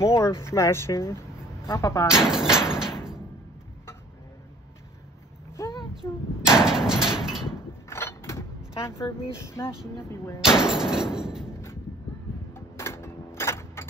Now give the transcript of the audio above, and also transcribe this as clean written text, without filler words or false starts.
More smashing. Time for me smashing everywhere.